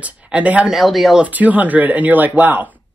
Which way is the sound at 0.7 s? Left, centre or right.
Centre.